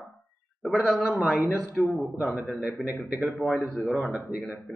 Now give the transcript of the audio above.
ഇവിടെ നിങ്ങൾ -2 തന്നിട്ടുണ്ട്, പിന്നെ ക്രിട്ടിക്കൽ പോയിന്റ് 0 കണ്ടെത്തിയിരിക്കണേ. പിന്നെ.